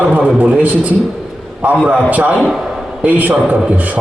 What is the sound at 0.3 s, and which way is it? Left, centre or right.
A man's voice, right.